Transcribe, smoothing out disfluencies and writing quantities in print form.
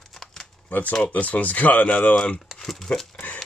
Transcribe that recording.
Let's hope this one's got another one.